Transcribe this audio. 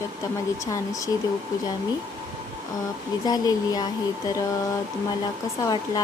शकता, माझी छान अशी देवपूजा मी आपली झालेली आहे. तर तुम्हाला कसा वाटला?